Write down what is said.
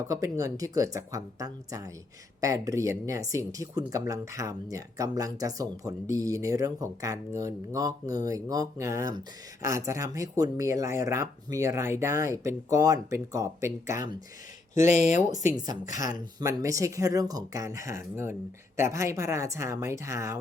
ก็เป็นเงินที่เกิดจากความตั้งใจ8เหรียญเนี่ยสิ่งที่คุณกำลังทำเนี่ยกำลังจะส่งผลดีในเรื่องของการเงิน งอกเงย งอกงาม อาจจะทำให้คุณมีรายรับ มีรายได้เป็นก้อน เป็นกอบเป็นกำ แล้วสิ่งสำคัญมันไม่ใช่แค่เรื่องของการหาเงิน แต่ไพ่พระราชาไม้เท้า